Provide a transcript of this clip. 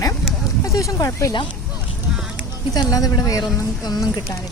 അത്യാവശ്യം കുഴപ്പമില്ല. ഇതല്ലാതെ ഇവിടെ വേറൊന്നും കിട്ടാനില്ല.